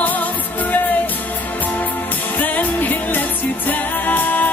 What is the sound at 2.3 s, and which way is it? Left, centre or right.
Music, left.